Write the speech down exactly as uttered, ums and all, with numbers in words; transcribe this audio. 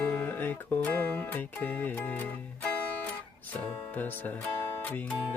ไอ้โค้งไอ้เค สรรพสัตว์วิ่ง